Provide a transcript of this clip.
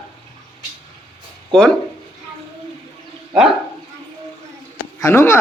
कोण? हा? हनुमान.